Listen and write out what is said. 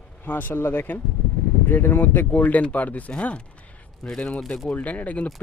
মাশাআল্লাহ দেখেন রেডের মধ্যে গোল্ডেন পার দিছে, হ্যাঁ রেডের মধ্যে গোল্ডেন, এটা কিন্তু।